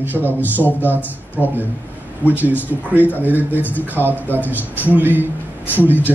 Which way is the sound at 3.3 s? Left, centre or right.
Left.